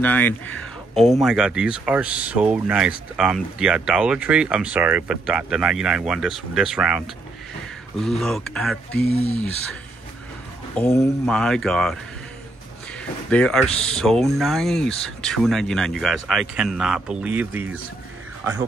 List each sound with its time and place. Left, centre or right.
0.0 s speech: centre
9.0 s speech: left
10.7 s speech: centre
13.3 s speech: centre